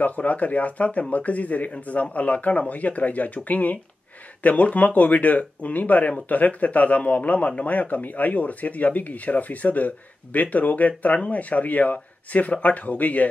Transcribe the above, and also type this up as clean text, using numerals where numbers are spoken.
खुराक रियासत ते मरकजी ज़ेर इंतजाम इलाका ना मुहैया कराई जा चुकी है। ते मुल्क में कोविड-19 बारे मुतहर्रिक ते ताज़ा मामला में नुमाया कमी आई और सेहतयाबी की शरह फीसद बेहतर हो गए 93.08 हो गई है।